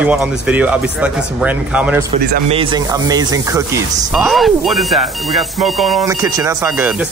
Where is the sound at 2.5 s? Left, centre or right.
Centre.